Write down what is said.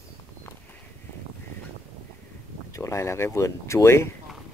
Chỗ này là cái vườn chuối.